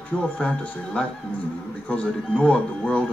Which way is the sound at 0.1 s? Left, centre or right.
Centre.